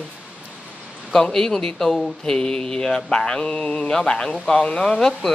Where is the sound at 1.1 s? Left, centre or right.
Centre.